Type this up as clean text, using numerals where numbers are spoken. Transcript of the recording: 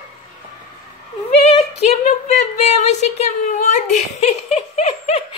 Vem aqui, meu bebê, você quer me morder?